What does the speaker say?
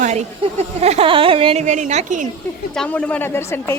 મારી વેણી વેણી નાખીને ચામુંડમાના દર્શન કરી.